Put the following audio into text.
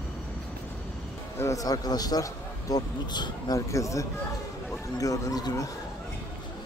Evet arkadaşlar, Dortmund merkezde. Bakın gördüğünüz gibi.